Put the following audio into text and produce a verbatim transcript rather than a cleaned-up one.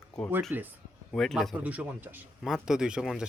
Weightless. Weightless. মাত্র দুশো পঞ্চাশ। মাত্র দুইশো পঞ্চাশ।